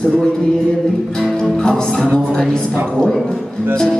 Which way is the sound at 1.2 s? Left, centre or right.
Centre.